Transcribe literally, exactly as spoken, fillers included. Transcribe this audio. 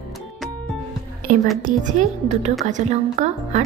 এবার দিয়েছি দুটো কাঁচা লঙ্কা আর।